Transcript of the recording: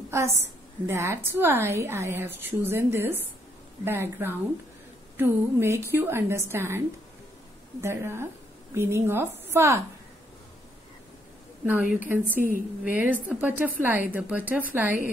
Us. That's why I have chosen this background to make you understand the meaning of far. Now you can see, where is the butterfly? The butterfly